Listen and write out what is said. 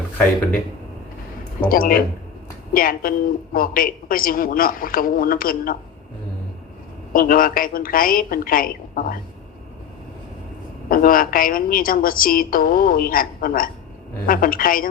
ไข่เพิ่นเด้ของ จังเลย เพิ่น ย่านเพิ่นบอกได้เพิ่นสิฮู้เนาะเพิ่นก็บ่ฮู้นำเพิ่นเนาะ อืม เพิ่นก็ว่าไก่เพิ่นไข่เพิ่นไข่เขาว่าเพิ่นก็ว่าไก่มันมีทั้งเบิด4โตวอยู่หั่นเพิ่นว่า เออ มันเพิ่นไข่ทั้ง